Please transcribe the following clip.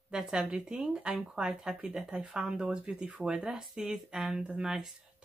That's everything. I'm quite happy that I found those beautiful dresses and nice.